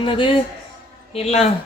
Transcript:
என்னது எல்லாம்.